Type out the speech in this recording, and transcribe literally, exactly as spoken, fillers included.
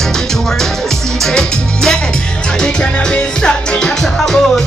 The door, the secret, yeah. And the cannabis that me a talk about.